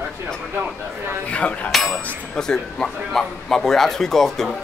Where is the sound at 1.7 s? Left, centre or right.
Centre.